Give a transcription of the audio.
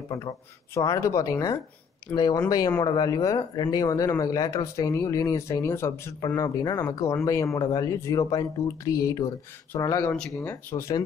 பண்ணுறோம். ஸோ அடுத்து பார்த்தீங்கன்னா இந்த 1 பை எம்மோட வேல்யூவை ரெண்டையும் வந்து நமக்கு லேட்ரல் ஸ்ட்ரெயினையும் லீனியர் ஸ்ட்ரெயினையும் சப்ஸ்டியூட் பண்ணோம் அப்படின்னா நமக்கு 1 பை எம்மோட வேல்யூ 0.238 வருது. ஸோ நல்லா கவனிச்சுக்கோங்க. So strength.